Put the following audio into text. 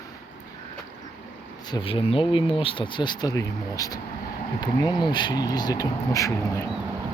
Це вже новий мост, а це старий мост. І по ньому всі їздять машини.